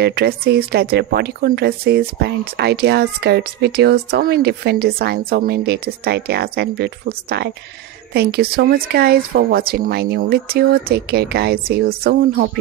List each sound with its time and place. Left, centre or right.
0.0 s speech: right